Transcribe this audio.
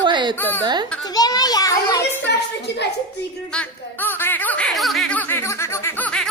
Это, да? Тебе моя. А мне страшно кидать эту игрушку.